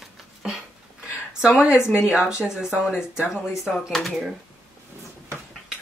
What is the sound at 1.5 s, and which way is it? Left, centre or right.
Speech, centre.